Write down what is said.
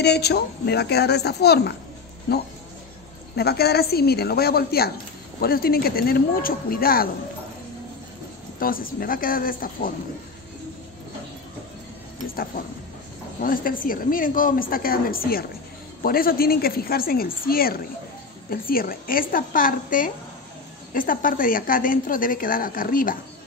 Derecho me va a quedar de esta forma, ¿no? Me va a quedar así, miren, lo voy a voltear. Por eso tienen que tener mucho cuidado. Entonces, me va a quedar de esta forma. De esta forma. ¿Dónde está el cierre? Miren cómo me está quedando el cierre. Por eso tienen que fijarse en el cierre. El cierre. Esta parte de acá adentro debe quedar acá arriba.